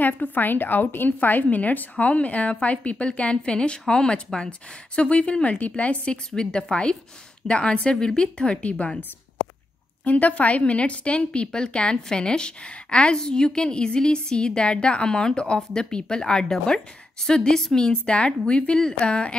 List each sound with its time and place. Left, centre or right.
0.0 s a woman's voice: left
10.0 s a woman's voice: left